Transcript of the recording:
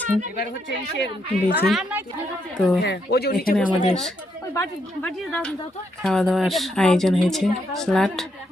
Busy. তো এখানে আমাদের খাওয়া দাওয়ার আয়োজন হয়েছে, স্যালাড।